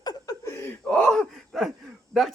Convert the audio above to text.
โอ้ นัก